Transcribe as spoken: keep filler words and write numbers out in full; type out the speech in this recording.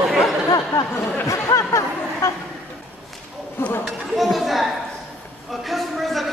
What was that? A customer is a